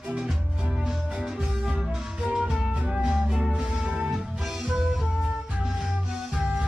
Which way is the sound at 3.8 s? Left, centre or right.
Right.